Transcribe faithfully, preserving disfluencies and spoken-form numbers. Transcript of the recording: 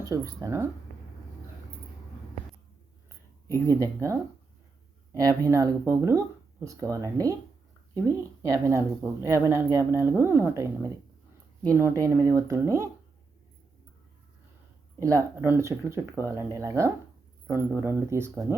చూపిస్తాను. ఈ విధంగా యాభై నాలుగు పోగులు పూసుకోవాలండి. ఇవి యాభై నాలుగు పోగులు, యాభై నాలుగు యాభై నాలుగు నూట ఎనిమిది. ఈ నూట ఎనిమిది ఒత్తుల్ని ఇలా రెండు చుట్లు చుట్టుకోవాలండి. ఇలాగా రెండు రెండు తీసుకొని.